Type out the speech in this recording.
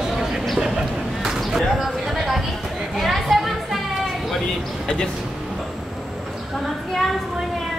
Ya. Kita balik lagi. Coba di adjust. Selamat siang semuanya.